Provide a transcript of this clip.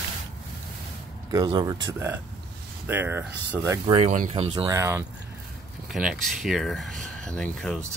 Goes over to that there. So that gray one comes around and connects here, and then goes